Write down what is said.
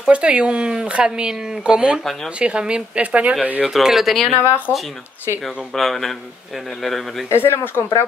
Puesto y un jazmín común. Español. Sí, jazmín español. Y hay otro que lo tenían abajo. Chino, sí. Que lo he comprado en el Leroy Merlin. Este lo hemos comprado.